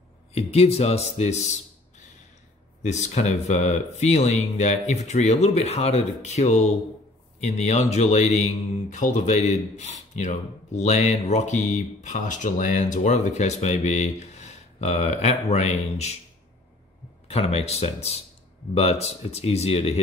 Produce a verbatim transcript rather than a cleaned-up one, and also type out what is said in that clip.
It gives us this, this kind of uh, feeling that infantry are a little bit harder to kill in the undulating, cultivated, you know, land, rocky pasture lands, or whatever the case may be, uh, at range. Kind of makes sense, but it's easier to hit.